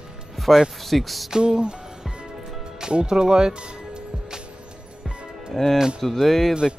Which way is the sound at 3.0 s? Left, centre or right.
Right.